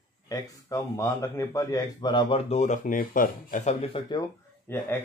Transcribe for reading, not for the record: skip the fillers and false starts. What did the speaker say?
X का मान रखने पर या x बराबर 2 रखने पर, ऐसा भी लिख सकते हो, या x।